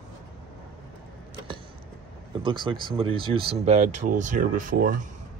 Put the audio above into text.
It looks like somebody's used some bad tools here before.